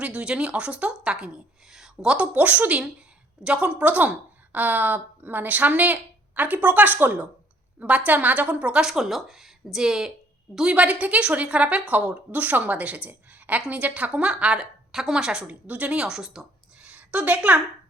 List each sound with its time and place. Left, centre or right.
0.0 s a woman's voice: centre
2.0 s a woman's voice: centre
8.8 s a woman's voice: centre
15.6 s a woman's voice: right